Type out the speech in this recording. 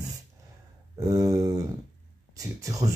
تيخرج.